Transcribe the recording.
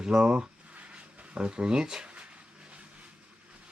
Zlało, ale to nic.